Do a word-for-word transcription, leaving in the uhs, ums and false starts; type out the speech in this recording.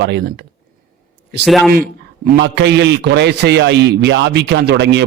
പറയുന്നുണ്ട്. ഇസ്ലാം മക്കയിൽ കുറേശ്ശെയായി വ്യാപിക്കാൻ തുടങ്ങിയ.